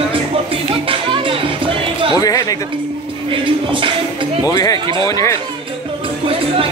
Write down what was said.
Move your head, Nathan. Move your head. Keep moving your head.